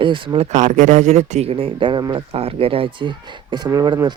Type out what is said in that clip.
നമ്മൾ കാർ ഗരാജിൽ എത്തിക്കണേ. ഇതാണ് നമ്മളെ കാർ ഗരാജ്. നമ്മളിവിടെ.